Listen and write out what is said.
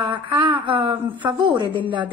A favore del